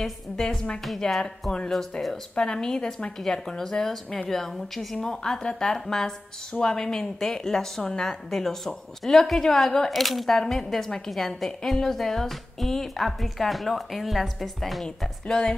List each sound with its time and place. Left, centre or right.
0.0 s a woman's voice: centre
2.3 s a woman's voice: centre
4.9 s a woman's voice: centre
15.2 s a woman's voice: centre